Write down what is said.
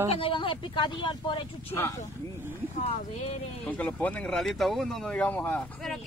Que no iban a hacer picadillo al pobre Chuchito. A ver. Con que lo ponen ralito a uno, no digamos a... Pero